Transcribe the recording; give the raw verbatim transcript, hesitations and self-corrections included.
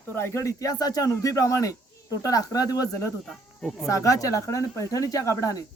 तो रायगड इतिहासाच्या नोंदीप्रमाणे टोटल अकरा दिवस जळत होता, सागाच्या लाकडाने, पैठणीच्या कापडाने.